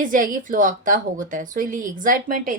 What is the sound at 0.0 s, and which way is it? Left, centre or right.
Speech, right.